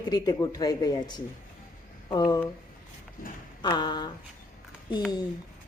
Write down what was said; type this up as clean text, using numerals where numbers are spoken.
રીતે ગોઠવાઈ ગયા છે. અ, આ, ઈ.